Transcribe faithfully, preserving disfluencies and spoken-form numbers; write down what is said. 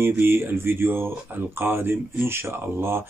بالفيديو القادم إن شاء الله.